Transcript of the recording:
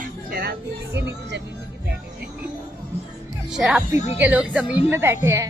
शराब P P के नीचे जमीन में भी बैठे हैं। शराब पी पी के लोग जमीन में बैठे हैं।